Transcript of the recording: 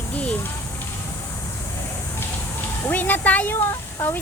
Sige. Uwi na tayo. Pawis.